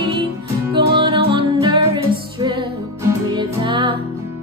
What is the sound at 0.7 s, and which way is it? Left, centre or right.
Music, centre.